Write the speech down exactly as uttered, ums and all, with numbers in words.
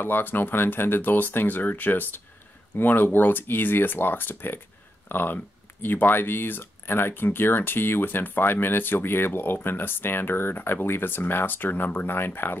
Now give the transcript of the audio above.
Padlocks, no pun intended. Those things are just one of the world's easiest locks to pick. Um, you buy these, and I can guarantee you within five minutes you'll be able to open a standard, I believe it's a master number nine padlock.